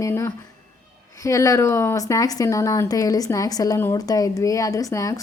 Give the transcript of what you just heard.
ಎಲ್ಲರೂ ಸ್ನ್ಯಾಕ್ಸ್ ತಿನ್ನೋಣ ಅಂತ ಹೇಳಿ ಸ್ನ್ಯಾಕ್ಸ್ ಎಲ್ಲ ನೋಡ್ತಾ ಇದ್ವಿ. ಆದರೆ ಸ್ನ್ಯಾಕ್ಸ್.